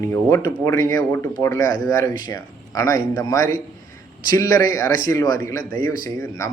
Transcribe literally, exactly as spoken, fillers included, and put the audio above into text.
நீங்கள் ஓட்டு போடுறீங்க, ஓட்டு போடலை, அது வேறு விஷயம். ஆனால் இந்த மாதிரி சில்லறை அரசியல்வாதிகளை தயவு செய்து நம்ப.